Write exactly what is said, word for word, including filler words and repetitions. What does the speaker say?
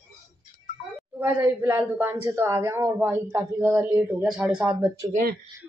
तो गाइस अभी फ़िलहाल दुकान से तो आ गया हूँ और भाई काफ़ी ज़्यादा लेट हो गया, साढ़े सात बज चुके हैं।